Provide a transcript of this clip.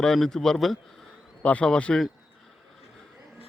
নিতে পারবে। পাশাপাশি।